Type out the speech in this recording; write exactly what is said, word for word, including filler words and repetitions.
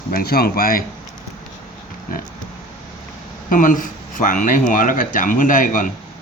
แบ่งช่องไป นะ ถ้ามันฝังในหัวแล้วก็จำขึ้นได้ก่อน